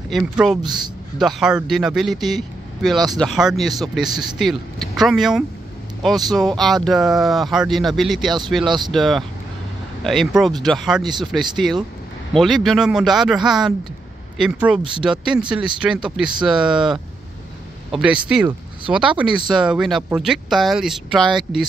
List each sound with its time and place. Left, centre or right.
0.1 s speech: centre
0.6 s a man's voice: centre
1.2 s speech: centre
8.6 s speech: centre
8.9 s speech: centre